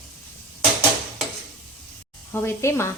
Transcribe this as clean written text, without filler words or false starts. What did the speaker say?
હવે તેમાં